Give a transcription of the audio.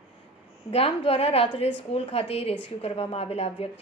ગામ દ્વારા રાત્રે સ્કૂલ ખાતે રેસ્ક્યુ કરવામાં આવેલા વ્યક્તિ.